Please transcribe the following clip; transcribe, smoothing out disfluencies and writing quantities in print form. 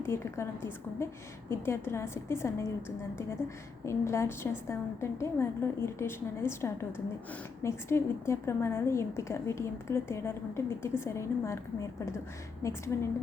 దీర్ఘకాలం తీసుకుంటే విద్యార్థుల ఆసక్తి సన్నగిల్లుతుంది, అంతే కదా. ఎన్లార్జ్ చేస్తూ ఉంటుంటే వారిలో ఇరిటేషన్ అనేది స్టార్ట్ అవుతుంది. నెక్స్ట్ విద్యా ప్రమాణాల ఎంపిక. వీటి ఎంపికలో తేడాలు ఉంటే విద్యకు సరైన మార్గం ఏర్పడదు. నెక్స్ట్ వన్ ఏంటంటే.